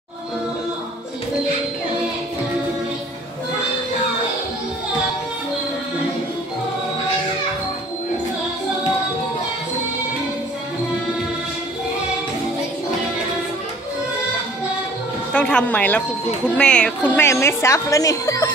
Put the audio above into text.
ต้องทำใหม่แล้ว คุณแม่ คุณแม่ไม่ซับแล้วนี่